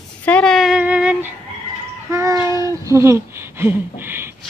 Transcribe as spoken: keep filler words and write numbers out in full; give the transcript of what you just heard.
Saran! Hi!